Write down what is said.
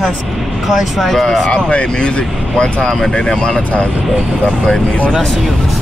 Car strikes. Bro, I played music one time and they didn't monetize it, bro, because I played music. Oh, that's you.